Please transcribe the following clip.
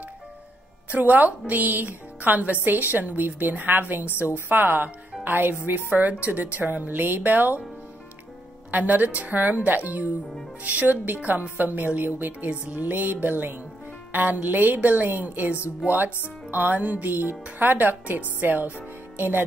Throughout the conversation we've been having so far, I've referred to the term label. Another term that you should become familiar with is labeling. And labeling is what's on the product itself in